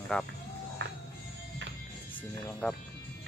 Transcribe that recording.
Lengkap. Di sini lengkap.